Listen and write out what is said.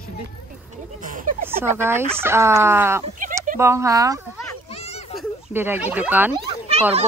So guys, bongha beragi dukan korbo.